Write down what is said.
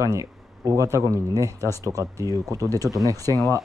に大型ゴミにね、出すとかっていうことで、ちょっとね、付箋は。